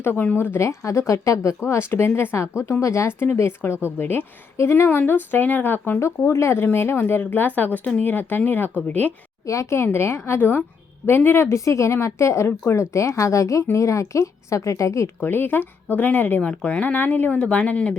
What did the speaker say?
ತೊಗೊಂಡು ಮುರಿದ್ರೆ ಅದು ಕಟ್ಟಾಗಬೇಕು, ಅಷ್ಟು ಬೆಂದರೆ ಸಾಕು. ತುಂಬ ಜಾಸ್ತಿನೂ ಬೇಯಿಸ್ಕೊಳ್ಳೋಕೆ ಹೋಗಬೇಡಿ. ಇದನ್ನು ಒಂದು ಸ್ಟ್ರೈನರ್ಗೆ ಹಾಕ್ಕೊಂಡು ಕೂಡಲೇ ಅದ್ರ ಮೇಲೆ ಒಂದೆರಡು ಗ್ಲಾಸ್ ಆಗೋಷ್ಟು ನೀರು, ತಣ್ಣೀರು ಹಾಕ್ಕೊಬಿಡಿ. ಯಾಕೆ ಅಂದರೆ ಅದು ಬೆಂದಿರೋ ಬಿಸಿಗೇನೆ ಮತ್ತೆ ಅರಳ್ಕೊಳ್ಳುತ್ತೆ. ಹಾಗಾಗಿ ನೀರು ಹಾಕಿ ಸಪ್ರೇಟಾಗಿ ಇಟ್ಕೊಳ್ಳಿ. ಈಗ ಒಗ್ಗರಣೆ ರೆಡಿ ಮಾಡ್ಕೊಳ್ಳೋಣ. ನಾನಿಲ್ಲಿ ಒಂದು ಬಾಣಲಿನ.